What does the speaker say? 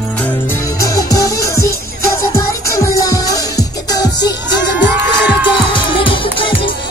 터져버릴지 몰라. 끝도 없이 점점 부풀어가. 내게 푹 빠진.